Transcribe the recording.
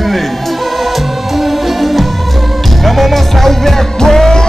Nan moman sa ouvè gwo.